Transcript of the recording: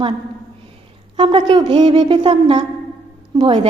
আমরা কেউ ভেবে পেতাম না। ভয়।